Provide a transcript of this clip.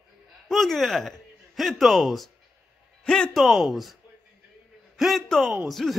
Look at that. Hit those. Hit those. Hit those. Just